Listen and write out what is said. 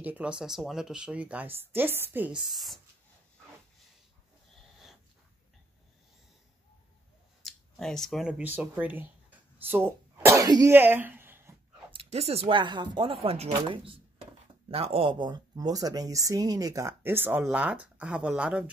The closet, so I wanted to show you guys this space. And it's going to be so pretty. So yeah, this is where I have all of my jewelry. Not all, but most of them. You see, it's a lot. I have a lot of